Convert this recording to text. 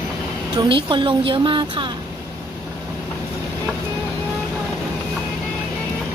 ตรงนี้คนลงเยอะมากค่ะ